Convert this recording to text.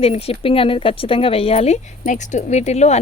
దీనికి షిప్పింగ్ అనేది ఖచ్చితంగా వెయ్యాలి. నెక్స్ట్ వీటిల్లో.